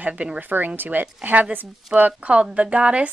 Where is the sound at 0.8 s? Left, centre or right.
Right.